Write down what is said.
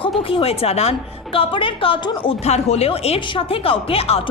মুখোমুখি হয়ে জানান, কাপড়ের কার্টুন উদ্ধার হলেও এর সাথে কাউকে আটক।